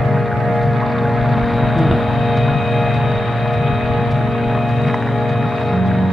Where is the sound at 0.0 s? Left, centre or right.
Centre.